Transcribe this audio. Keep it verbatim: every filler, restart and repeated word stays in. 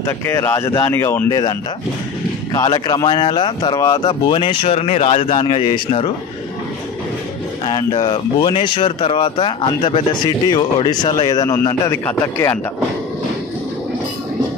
కటకే రాజధానిగా ఉండేదంట. కాలక్రమేణా తర్వాత భువనేశ్వర్ని రాజధానిగా చేసినారు. అండ్ భువనేశ్వర్ తర్వాత అంత పెద్ద సిటీ ఒడిశాలో ఏదైనా ఉందంటే అది కటక్కే అంట.